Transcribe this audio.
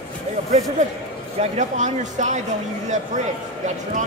There you go, bridge, bridge, bridge. You gotta get up on your side though when you do that bridge. You gotta turn on.